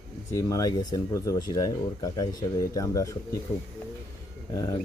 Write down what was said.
যে মারা গেছেন ব্রজবাসী রায়, ওর কাকা হিসেবে এটা আমরা সত্যি খুব।